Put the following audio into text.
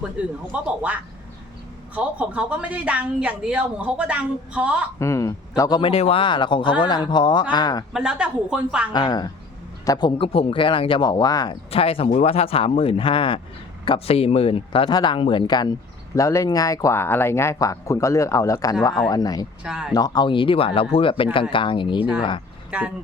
คนอื่นเขาก็บอกว่า เขาของเขาก็ไม่ได้ดังอย่างเดียวของเขาก็ดังเพราะ เราก็ไม่ได้ว่าเราของเขาก็ดังเพราะ ใช่มันแล้วแต่หูคนฟังไง แต่ผมแค่กำลังจะบอกว่า ใช่สมมุติว่าถ้า35,000กับ40,000แล้วถ้าดังเหมือนกัน แล้วเล่นง่ายกว่าอะไรง่ายกว่า คุณก็เลือกเอาแล้วกันว่าเอาอันไหน ใช่ เนาะเอางี้ดีกว่า เราพูดแบบเป็นกลางๆอย่างนี้ดีกว่า การ